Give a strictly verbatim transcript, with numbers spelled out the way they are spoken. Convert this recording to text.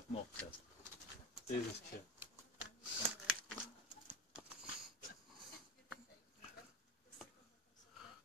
Gemacht hast. Das ist gescheit.